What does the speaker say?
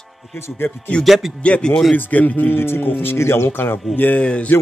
In case you get pikin. You get pikin. You wan raise girl pikin, you dey think of which area wan carry am go. Yes. Where.